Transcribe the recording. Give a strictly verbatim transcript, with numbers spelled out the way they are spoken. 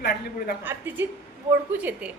लाटली पोळी दाखव. आता तिची ओळखूच येते.